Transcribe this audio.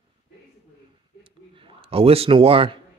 Oh, it's noir.